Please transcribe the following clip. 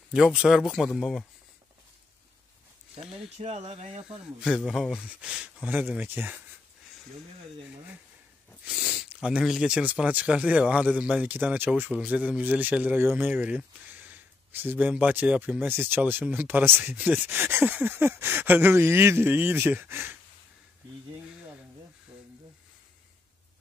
Yok, bu sefer bıkmadım baba. Sen beni kirala, ben yaparım bunu. O ne demek ya? Yövmiye vereceksin bana. Annem ilk geçen ıspanak çıkardı ya. Aha dedim, ben iki tane çavuş buldum. Size dedim 150 lira yövmeye vereyim. Siz benim bahçeye yapayım ben, siz çalışın, ben para sayayım dedi. Annem iyi diyor, iyi diyor. Yiyeceğin gibi alınca, sorunca.